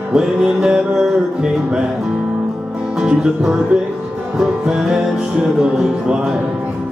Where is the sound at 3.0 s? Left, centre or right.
Centre.